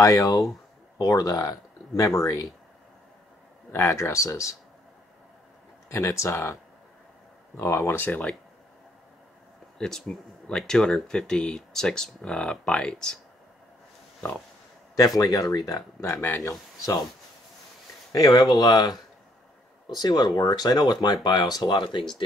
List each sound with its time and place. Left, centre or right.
0.0 s speech: left
0.9 s speech: left
3.7 s speech: left
5.9 s speech: left
8.0 s speech: left
9.8 s speech: centre
15.0 s speech: left
16.0 s speech: left
18.1 s speech: left